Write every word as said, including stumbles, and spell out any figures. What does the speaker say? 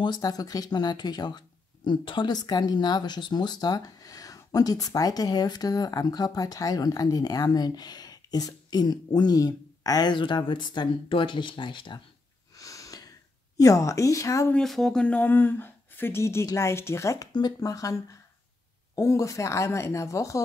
Dafür kriegt man natürlich auch ein tolles skandinavisches Muster. Und die zweite Hälfte am Körperteil und an den Ärmeln ist in Uni. Also da wird's dann deutlich leichter. Ja, ich habe mir vorgenommen, für die, die gleich direkt mitmachen, ungefähr einmal in der Woche.